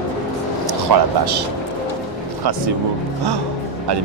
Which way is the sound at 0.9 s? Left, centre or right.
Right.